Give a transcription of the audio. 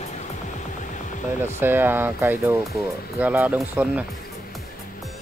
Đây là xe cày đồ của Gala Đông Xuân này.